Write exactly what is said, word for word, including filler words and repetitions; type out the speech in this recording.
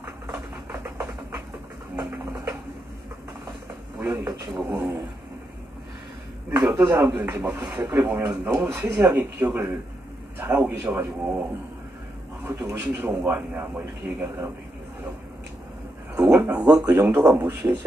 음, 우연히 겹친 거고. 음. 근데 이제 어떤 사람들은 이제 막 그 댓글에 보면 너무 세세하게 기억을 잘하고 계셔가지고 아, 그것도 의심스러운 거 아니냐 뭐 이렇게 얘기하는 사람도 있긴 있더라고요. 그건, 그건 그 정도가 무시해서.